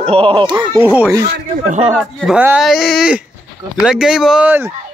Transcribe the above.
भाई लग गई बॉल।